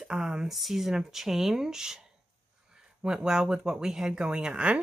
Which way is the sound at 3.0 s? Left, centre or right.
Centre.